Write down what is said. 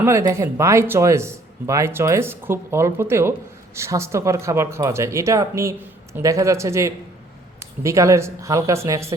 মানে দেখেন, by choice খুব অল্পতেও স্বাস্থ্যকর খাবার খাওয়া যায়। এটা আপনি দেখা যাচ্ছে যে বিকালের হালকা স্ন্যাক্সে।